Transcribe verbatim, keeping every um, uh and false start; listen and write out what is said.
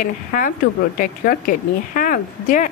Can help to protect your kidney health. There.